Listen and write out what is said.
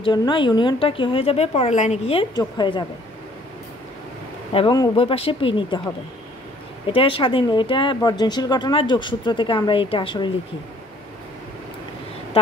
জন্য ইউনিয়নটা কী হয়ে যাবে? পরের লাইনে গিয়ে যোগ হয়ে যাবে এবং উভয় পাশে পি নিতে হবে। এটা স্বাধীন, এটা বর্জনশীল ঘটনার যোগসূত্র থেকে আমরা এটা আসলে লিখি।